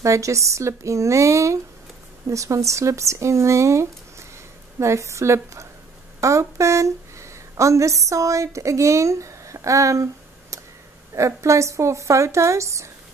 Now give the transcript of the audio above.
They just slip in there. This one slips in there. They flip open. On this side again, a place for photos.